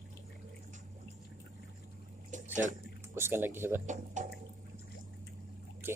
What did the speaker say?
Saya fokuskan lagi sahabat. Oke.